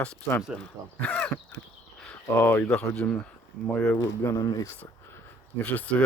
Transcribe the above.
Z psem. Psem, tak. O, i dochodzimy. Moje ulubione miejsce. Nie wszyscy.